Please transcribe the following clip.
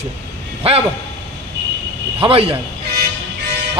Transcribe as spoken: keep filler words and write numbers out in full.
ভয়াবহ, ভাবাই যায় না।